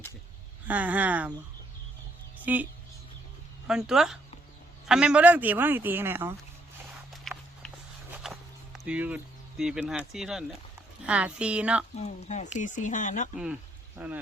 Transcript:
55บ่สี่คนตัว คันแม่นบ่เรื่องตีบ่เรื่องสิตีจังได๋เอา ตีก็ตีเป็น54เท่านั้นแหละ 54เนาะ 5445เนาะ อืมเท่านั้น